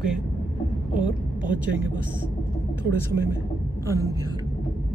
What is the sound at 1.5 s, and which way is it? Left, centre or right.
Speech, centre.